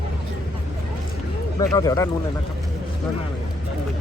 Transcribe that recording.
แม่เข้าแถวด้านนู้นเลยนะครับ ด้านหน้าเลย